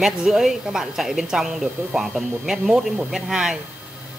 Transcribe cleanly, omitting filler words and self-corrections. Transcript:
Mét rưỡi các bạn chạy bên trong được cỡ khoảng tầm 1,1 m đến 1,2 m.